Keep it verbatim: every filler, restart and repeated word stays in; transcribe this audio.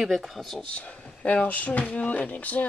Cubic puzzles. And I'll show you an example.